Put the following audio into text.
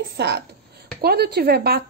Quando eu tiver